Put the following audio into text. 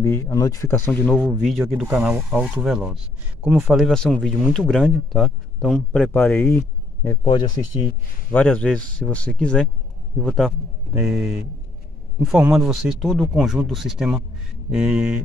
A notificação de novo vídeo aqui do canal Autoveloz. Como eu falei, vai ser um vídeo muito grande, tá? Então prepare aí, pode assistir várias vezes se você quiser. Eu vou estar informando vocês todo o conjunto do sistema.